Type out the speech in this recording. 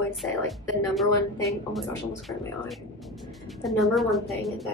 Always say, like, the number one thing, oh my gosh, I almost cried my eye. The number one thing that